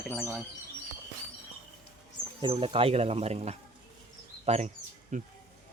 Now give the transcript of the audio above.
வாங்க வாங்க. இதில் உள்ள காய்கள் எல்லாம் பாருங்களேன், பாருங்கள். ம்.